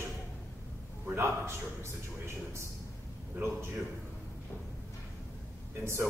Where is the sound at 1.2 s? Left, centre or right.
Right.